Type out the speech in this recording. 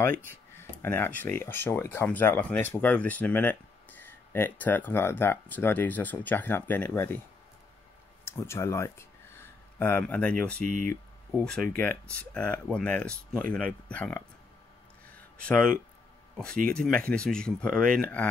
Like, and it actually, I'll show what it comes out like on this. We'll go over this in a minute. It comes out like that. So the idea is just sort of jacking up, getting it ready, which I like. And then you'll see you also get one there that's not even open, hung up. So obviously you get different mechanisms you can put her in.